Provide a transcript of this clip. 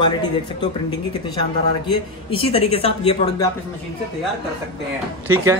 Quality देख सकते हो प्रिंटिंग की कितनी शानदार आ रखी है। इसी तरीके से आप ये प्रोडक्ट भी आप इस मशीन से तैयार कर सकते हैं। ठीक है।